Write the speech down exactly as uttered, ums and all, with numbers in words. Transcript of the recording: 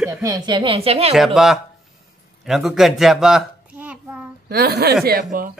แซ่บแห้งแซ่บแห้งแซ่บแห้ง แซ่บบ่ น้องกูเกิลแซ่บบ่ แซ่บบ่ แซ่บบ่